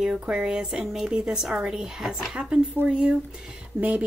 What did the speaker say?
Aquarius, and maybe this already has happened for you. Maybe